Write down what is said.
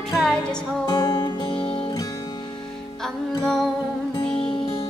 Try just hold me. I'm lonely.